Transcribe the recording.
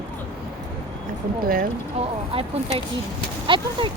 iPhone 12? Oo, iPhone 13. iPhone 13.